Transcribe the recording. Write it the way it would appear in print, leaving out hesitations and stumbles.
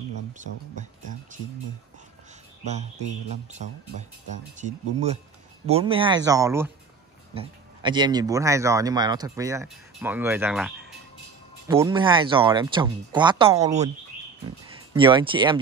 5 6 7 8 9 10 3 4 5 6 7 8 9 40 42 giò luôn. Đấy. Anh chị em nhìn 42 giò, nhưng mà nó thật với mọi người rằng là 42 giò em trồng quá to luôn. Nhiều anh chị em.